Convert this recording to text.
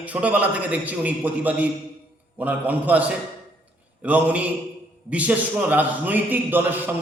ছোটবেলা থেকে দেখছি উনি প্রতিবাদী, ওনার কণ্ঠ আছে এবং উনি বিশেষ কোনো রাজনৈতিক দলের সঙ্গে।